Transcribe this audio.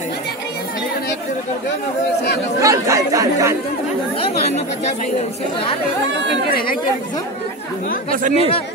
चल चल चल चल।